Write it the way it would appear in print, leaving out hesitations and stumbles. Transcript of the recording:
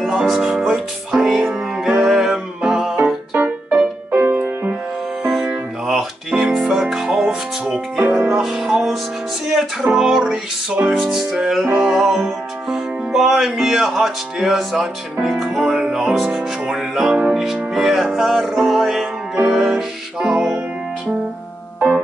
Nikolaus heut fein gemacht. Nach dem Verkauf zog er nach Haus, sehr traurig seufzte laut. Bei mir hat der Sankt Nikolaus schon lang nicht mehr hereingeschaut.